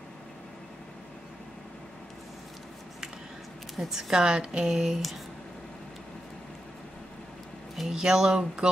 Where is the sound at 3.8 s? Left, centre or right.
Centre.